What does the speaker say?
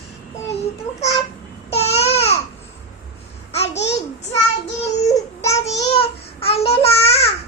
ఎందుకంటే అది జరిగింది అందులో.